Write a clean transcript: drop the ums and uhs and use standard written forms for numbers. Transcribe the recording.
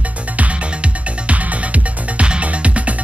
(no speech)